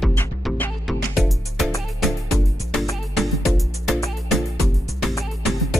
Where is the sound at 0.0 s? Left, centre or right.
Centre.